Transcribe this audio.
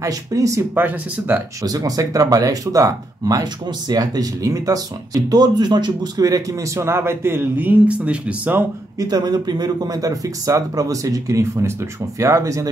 as principais necessidades. Você consegue trabalhar e estudar, mas com certas limitações. E todos os notebooks que eu irei aqui mencionar vai ter links na descrição e também no primeiro comentário fixado para você adquirir em fornecedores confiáveis e ainda